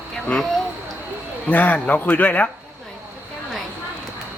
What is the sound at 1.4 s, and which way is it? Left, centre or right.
A man's voice, left.